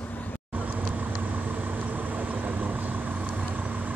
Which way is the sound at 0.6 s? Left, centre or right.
Right.